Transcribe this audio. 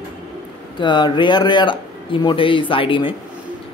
Rare rare emote है इस ID में।